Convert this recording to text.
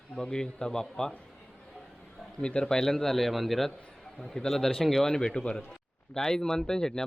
बघू शकता बाप्पा. मी तर पहिल्यांदाच आलो या मंदिरात. बाकी त्याला दर्शन घेऊ आणि भेटू परत. गाईज, मंथन शेटने.